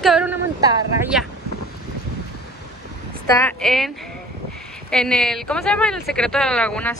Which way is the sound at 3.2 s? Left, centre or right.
Centre.